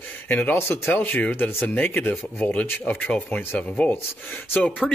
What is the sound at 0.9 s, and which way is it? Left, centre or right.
Speech, left.